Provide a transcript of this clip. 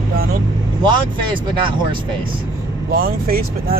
Donald. Long face, but not horse face. Long face, but not